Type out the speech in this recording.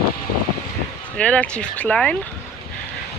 Relativ klein.